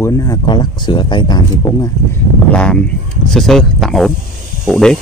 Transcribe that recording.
Cuốn co lắc sửa tay tàn thì cũng gọi là sơ sơ tạm ổn. Bộ đế.